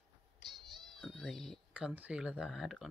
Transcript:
The concealer that I had.